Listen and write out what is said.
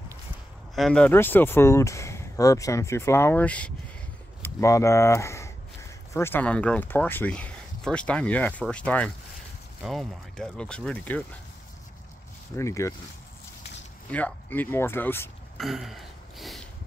And there's still food, herbs and a few flowers. But first time I'm growing parsley. First time, yeah, first time. Oh my, that looks really good. Really good. Yeah, need more of those.